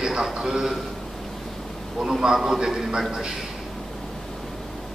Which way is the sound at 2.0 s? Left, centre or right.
Centre.